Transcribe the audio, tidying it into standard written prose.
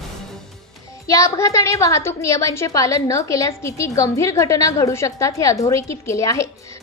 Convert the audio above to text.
या अपघाताने वाहतूक नियमांचे पालन न केल्यास किती गंभीर घटना घडू शकतात हे अधोरेखित केले आहे.